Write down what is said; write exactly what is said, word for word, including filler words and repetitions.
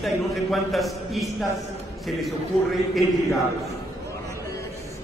Y no sé cuántas istas se les ocurre endilgarlos.